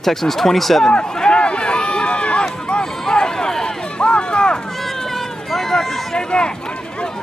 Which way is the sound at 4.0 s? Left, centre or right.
Left.